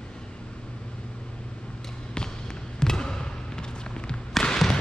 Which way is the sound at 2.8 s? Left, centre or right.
Left.